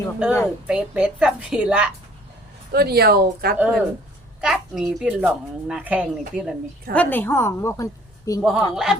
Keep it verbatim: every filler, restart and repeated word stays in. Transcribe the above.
เออเตะเป็ดซับทีละ ตัวเดียวกัด เออ เพิ่น กัดนี่ที่หล่องหน้าแข้งนี่ที่ละนี่ เพิ่นในห้องบ่เพิ่นปิง บ่ห้องแล้ว